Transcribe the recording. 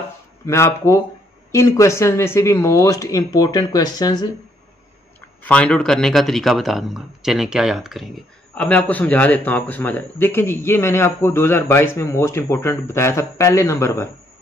मैं आपको इन क्वेश्चंस में से भी most important questions find out करने का तरीका बता दूंगा। चलें क्या याद करेंगे, अब मैं आपको समझा देता हूँ, आपको समझ आए। देखें जी, ये मैंने आपको 2022 में मोस्ट इंपॉर्टेंट बताया था पहले नंबर पर।